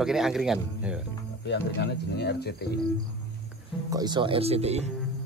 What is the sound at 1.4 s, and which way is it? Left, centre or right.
Speech, left.